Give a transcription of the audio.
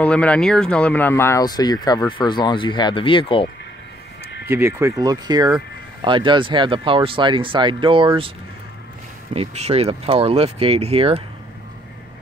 No limit on years, no limit on miles, so you're covered for as long as you have the vehicle. Give you a quick look here. It does have the power sliding side doors. Let me show you the power lift gate here.